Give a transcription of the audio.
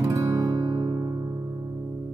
(no speech)